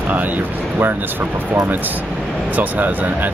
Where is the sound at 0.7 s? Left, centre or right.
Right.